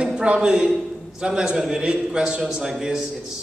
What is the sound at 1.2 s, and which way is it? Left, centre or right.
A man's voice, centre.